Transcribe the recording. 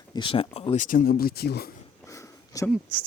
І ще листя не облетіло. Це